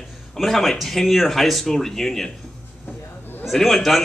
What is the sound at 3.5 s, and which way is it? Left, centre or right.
Speech, centre.